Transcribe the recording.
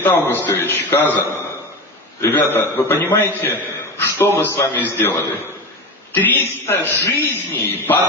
Августович, Каза, ребята, вы понимаете, что мы с вами сделали? 300 жизней.